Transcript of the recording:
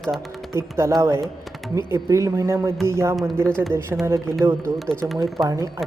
एक तलाव आहे. मी एप्रिल महिन्यामध्ये ह्या मंदिराच्या दर्शनाला गेलो होतो, त्याच्यामुळे पाणी.